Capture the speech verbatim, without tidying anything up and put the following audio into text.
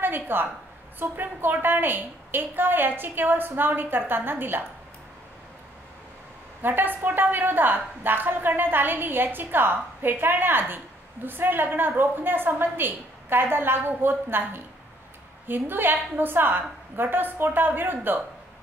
निकाल सुप्रीम कोर्टाने एका याचिकेवर सुनावणी करताना दिला. घटस्फोटाविरोधात दाखल करण्यात आलेली याचिका फेटाळण्याआधी दुसरे लग्न रोखण्यासंबंधी कायदा लागू होत नाही. हिंदू ॲक्टनुसार घटस्फोटाविरुद्ध.